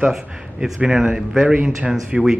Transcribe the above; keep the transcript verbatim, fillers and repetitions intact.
Stuff. It's been a very intense few weeks.